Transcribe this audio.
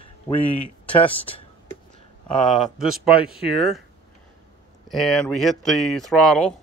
We test this bike here, and we hit the throttle.